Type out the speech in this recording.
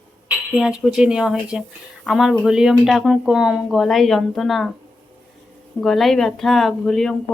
পেঁয়াজ কুচি নেওয়া হয়েছে। আমার ভলিউমটা এখন কম, গলায় যন্ত্রণা, গলায় ব্যথা, ভলিউম।